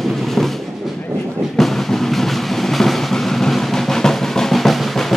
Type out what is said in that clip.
(no speech)